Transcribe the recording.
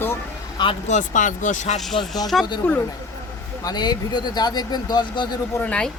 8 গজ, 5 গজ, 7 গজ, 10 গজের উপরে নাই। মানে এই ভিডিওতে যা দেখবেন 10 গজের উপরে নাই।